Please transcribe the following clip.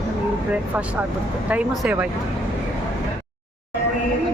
Breakfast ಆಗ್ಬಿಡ್ತು, time save ಆಯಿತು.